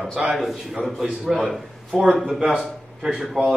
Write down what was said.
Outside, like shoot other places, Right. but for the best picture quality.